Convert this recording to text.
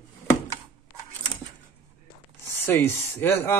6.